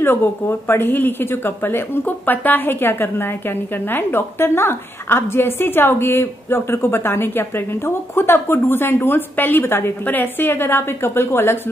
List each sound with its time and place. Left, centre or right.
0.0 s a woman's voice: left